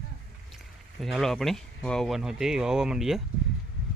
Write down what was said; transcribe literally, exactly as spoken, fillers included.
તો ચાલો આપણે વાવવાનું હતી વાવવા માંડીએ.